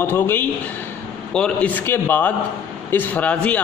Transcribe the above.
हो गई और इसके बाद इस फराजी।